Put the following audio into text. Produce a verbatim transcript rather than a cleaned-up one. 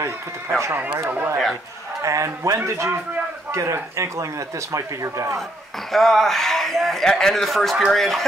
You put the pressure on right away. Yeah. And when did you get an inkling that this might be your day? Uh, end of the first period.